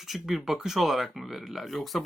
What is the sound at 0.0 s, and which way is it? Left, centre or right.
Speech, centre.